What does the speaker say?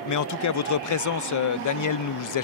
Mais en tout cas, votre présence, Daniel, nous est